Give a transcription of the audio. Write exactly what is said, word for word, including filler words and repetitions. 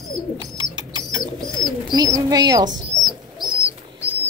Meet everybody else.